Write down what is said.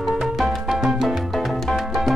(no speech)